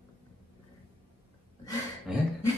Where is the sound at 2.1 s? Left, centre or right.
Centre.